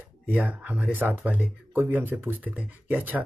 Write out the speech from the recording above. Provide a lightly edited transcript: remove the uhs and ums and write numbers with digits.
या हमारे साथ वाले कोई भी हमसे पूछते थे कि अच्छा।